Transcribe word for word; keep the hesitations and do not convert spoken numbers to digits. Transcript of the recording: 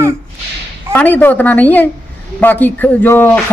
पानी तो उतना नहीं है, बाकी जो।